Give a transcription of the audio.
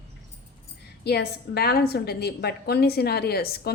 Yes, balance ఉంటుంది. But కొన్ని scenarios.